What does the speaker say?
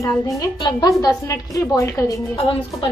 डाल देंगे। लगभग 10 मिनट के लिए बॉईल करेंगे। अब हम इसको